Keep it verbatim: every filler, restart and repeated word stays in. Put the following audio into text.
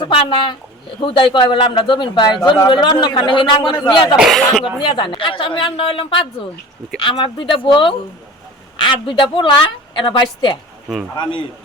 পানা হুদাই কয় বলে আমরা জমিন পাই, জমিন হইলো অন্যখানে, সেই নাঙ্গর নিয়ে যাবো, নাঙ্গর নিয়ে যান। আচ্ছা, আমি আমরা হইলাম পাঁচজন, আমার দুইটা বউ আর দুইটা পোলা, এরা বাইশটা। হুম।